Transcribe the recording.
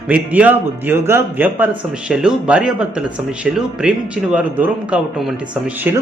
విద్య, ఉద్యోగ, వ్యాపార సమస్యలు, భార్యాభర్తల సమస్యలు, ప్రేమించిన వారు దూరం కావటం వంటి సమస్యలు.